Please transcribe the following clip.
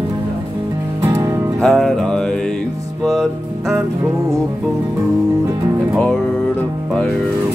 Had I youth's blood and hopeful mood and heart of fire.